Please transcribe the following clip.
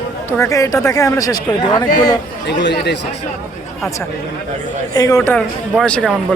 তো কাকা এটা দেখে আমরা শেষ করে দিই অনেকগুলো। এগুলো এটাই শেষ। আচ্ছা, এই গরুটার বয়সে কেমন?